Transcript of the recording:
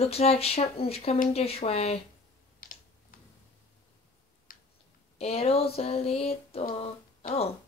Looks like something's coming this way. It a little. Oh.